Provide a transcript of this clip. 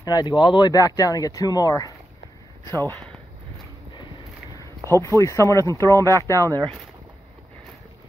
And I had to go all the way back down and get two more. So hopefully someone doesn't throw them back down there.